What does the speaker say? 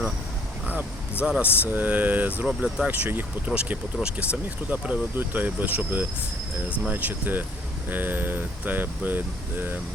А зараз зроблять так, що їх потрошки-потрошки самих туди приведуть, то якби, щоб зменшити та якби,